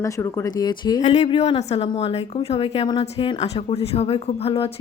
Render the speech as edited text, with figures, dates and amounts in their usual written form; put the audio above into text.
শুরু করে দিয়েছি। হ্যালো এভরিওয়ান, আসসালামু আলাইকুম। সবাই কেমন আছেন? আশা করছি সবাই খুব ভালো আছেন।